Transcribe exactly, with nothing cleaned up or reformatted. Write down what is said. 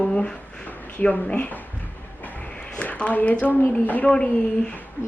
너무 귀엽네. 아, 예정일이 일월이.